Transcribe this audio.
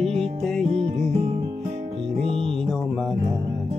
ている君の眼。